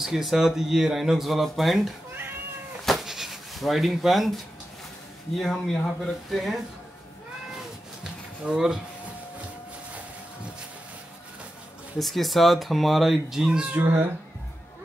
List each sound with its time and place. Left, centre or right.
0.0 s speech: centre
2.8 s a sound: centre
5.4 s speech: centre
7.5 s a sound: centre
12.0 s speech: centre
13.5 s speech: centre
13.7 s speech: right